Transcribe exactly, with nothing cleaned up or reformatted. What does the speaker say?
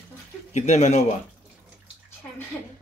कितने महीनों बाद? छह महीने।